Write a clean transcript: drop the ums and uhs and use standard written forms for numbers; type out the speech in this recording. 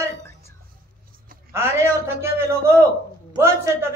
हारे और थके हुए लोगों, बोझ से दबे।